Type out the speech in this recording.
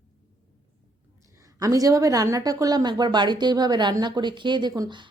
আমি যেভাবে রান্নাটা করলাম, একবার বাড়িতে এইভাবে রান্না করে খেয়ে দেখুন।